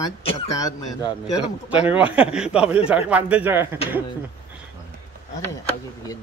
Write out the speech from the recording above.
អត់កើតមែនចេះតែ ចឹងតោះវាចាំក្បាច់តិចចឹង អត់ទេឲ្យគេរៀន។